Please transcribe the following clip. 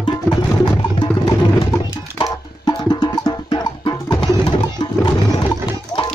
(no speech)